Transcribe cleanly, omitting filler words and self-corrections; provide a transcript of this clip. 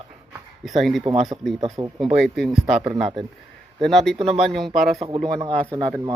Isa hindi pumasok dito. So kumbaga ito yung stopper natin. Then dito naman yung para sa kulungan ng aso natin, mga